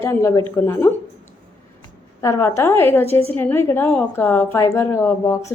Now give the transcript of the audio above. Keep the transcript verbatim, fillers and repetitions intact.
అందులో పెట్టుకున్నాను. తర్వాత ఇది వచ్చేసి నేను ఇక్కడ ఒక ఫైబర్ బాక్స్.